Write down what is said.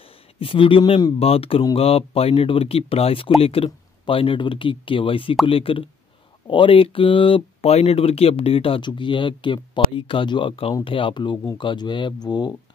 इस वीडियो में मैं बात करूंगा पाई नेटवर्क की प्राइस को लेकर, पाई नेटवर्क की केवाईसी को लेकर, और एक पाई नेटवर्क की अपडेट आ चुकी है कि पाई का जो अकाउंट है आप लोगों का जो है वो।